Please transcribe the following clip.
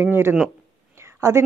കഴിഞ്ഞിരുന്നു.